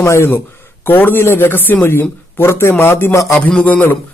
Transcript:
കോടതിയിലെ രഹസ്യമൊഴിയും പുറത്തെ മാധ്യമ അഭിമുഖങ്ങളും.